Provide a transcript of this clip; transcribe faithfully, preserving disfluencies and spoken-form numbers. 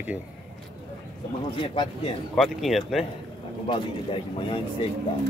Aqui. Essa marronzinha é quatro e quinhentos. quatro e quinhentos, né? Tá com baldinho de dez de manhã e de seis de tarde.